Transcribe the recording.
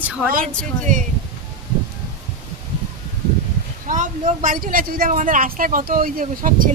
ঝড়ে ঝড়। সব লোক বাড়ি চলে যাচ্ছে। ওই দেখো আমাদের রাস্তায় কত, ওই যে সব ছেলে।